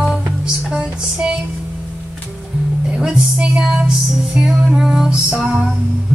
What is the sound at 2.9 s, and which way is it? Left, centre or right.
Music, centre.